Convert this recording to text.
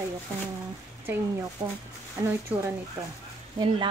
Sa inyo kung ano itsura nito. Yan lang.